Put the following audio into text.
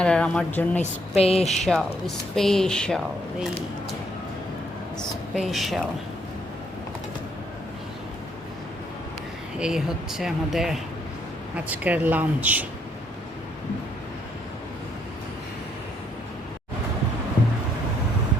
আর আমার জন্য special special, এই স্পেশাল। এই হচ্ছে আমাদের আজকের লাঞ্চ।